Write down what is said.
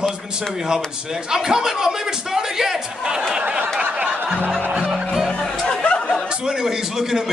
Husband said we're having sex. I'm coming, I haven't even started yet! So anyway, he's looking at me.